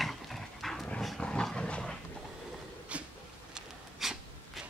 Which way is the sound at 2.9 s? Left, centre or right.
Centre.